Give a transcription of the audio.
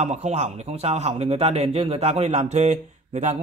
Mà không hỏng thì không sao, hỏng thì người ta đền chứ, người ta có đi làm thuê, người ta cũng.